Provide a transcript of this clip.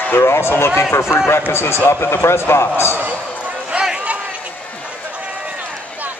They're also looking for free breakfasts up in the press box.